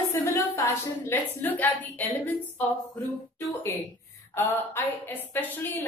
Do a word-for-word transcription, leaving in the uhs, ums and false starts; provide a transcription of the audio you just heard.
In a similar fashion, let's look at the elements of group two A. Uh, I especially